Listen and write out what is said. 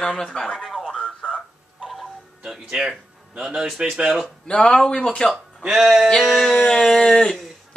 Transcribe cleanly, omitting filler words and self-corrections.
On with the battle. Don't you dare. Not another space battle. No, we will kill. Yay! Yay!